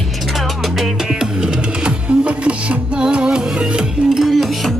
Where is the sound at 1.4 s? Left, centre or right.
Centre.